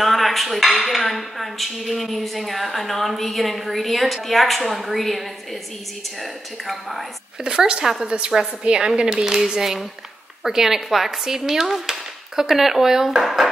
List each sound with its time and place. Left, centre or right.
0.0 s dishes: centre
0.7 s speech: centre
7.4 s a woman's voice: centre